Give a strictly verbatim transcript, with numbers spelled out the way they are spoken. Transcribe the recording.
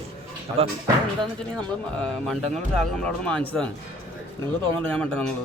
അപ്പം അതെന്താണെന്ന് വെച്ചിട്ടുണ്ടെങ്കിൽ നമ്മൾ മണ്ടെന്നുള്ള ടാഗ് നമ്മളവിടെ നിന്ന് വാങ്ങിച്ചതാണ്. നിങ്ങൾക്ക് തോന്നുന്നുണ്ട് ഞാൻ മണ്ടനാന്നുള്ളത്.